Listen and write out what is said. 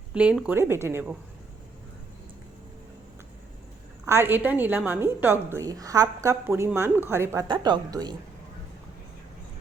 Plane করে বেটে নেব। আর এটা নিলাম আমি টক দই, হাফ কাপ পরিমাণ ঘরে পাতা টক দই।